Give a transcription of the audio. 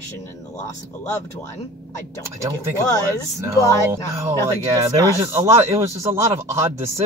And the loss of a loved one. I don't think it was. No. But nothing to discuss. There was just a lot. It was just a lot of odd decisions.